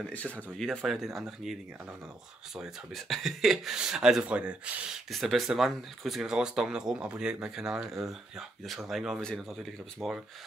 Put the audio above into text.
Dann ist es halt so, jeder feiert den anderen, jeden anderen auch. So, jetzt hab ich's. Also Freunde, das ist der beste Mann. Grüße gehen raus, Daumen nach oben, abonniert meinen Kanal. Ja, wieder schon reingehauen. Wir sehen uns natürlich wieder bis morgen.